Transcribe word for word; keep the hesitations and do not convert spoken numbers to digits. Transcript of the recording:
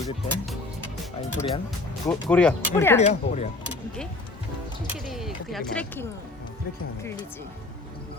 Japan? I'm Korean. 고, Korea. Korea. Korea. Korea. 이게 코끼리 그냥 트레킹 트레킹. Village.